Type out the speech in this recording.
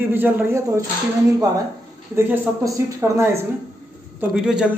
भी चल रही है तो छुट्टी नहीं मिल पा रहा है। तो देखिए सबको शिफ्ट करना है इसमें, तो वीडियो जल्दी।